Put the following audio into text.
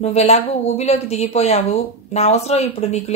నువ్వెలాగూ ఊబిలోకి దిగిపోయావు, నా అవసరం ఇప్పుడు నీకు.